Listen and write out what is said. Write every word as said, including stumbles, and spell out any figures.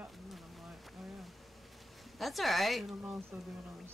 And I'm like, oh yeah. That's all right. And I'm also doing other